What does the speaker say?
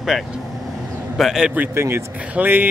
But everything is clean.